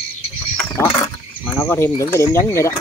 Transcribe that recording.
Đó, mà nó có thêm những cái điểm nhấn vậy đó.